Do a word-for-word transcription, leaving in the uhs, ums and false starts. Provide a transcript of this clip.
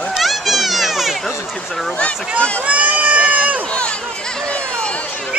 We don't even have like a dozen kids that are over six feet.